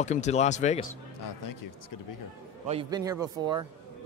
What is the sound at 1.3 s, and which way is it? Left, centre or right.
Speech, left.